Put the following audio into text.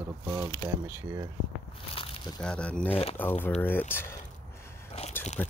Little bug damage here. I got a net over it to protect.